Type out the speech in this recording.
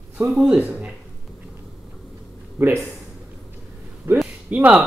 そういうことですよね。グレース。今。